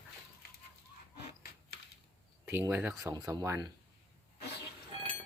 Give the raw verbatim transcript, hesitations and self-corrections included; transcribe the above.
ทิ้งไว้สักสองสามวัน